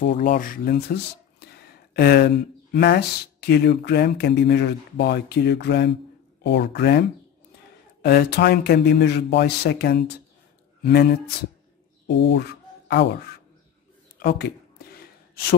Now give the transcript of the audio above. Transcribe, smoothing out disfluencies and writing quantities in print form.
For large lengths. Mass, kilogram, can be measured by kilogram or gram. Time can be measured by second, minute, or hour. Okay. So.